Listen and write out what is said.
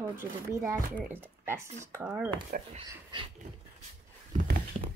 Told you the B-Dasher is the fastest car ever.